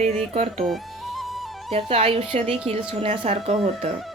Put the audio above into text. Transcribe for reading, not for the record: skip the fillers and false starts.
खरेदी करतो त्याचं आयुष्य देखील सोन्यासारखं होतं.